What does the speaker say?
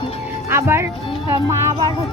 আবার মা আবার।